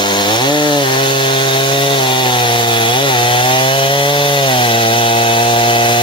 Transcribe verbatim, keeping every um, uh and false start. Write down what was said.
(no speech)